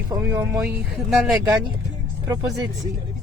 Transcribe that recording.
Pomimo moich nalegań, propozycji.